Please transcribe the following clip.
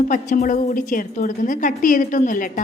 പച്ചമുളക് കൂടി ചേർത്ത് കൊടുക്കുന്നത്. കട്ട് ചെയ്തിട്ടൊന്നുമില്ല കേട്ടോ.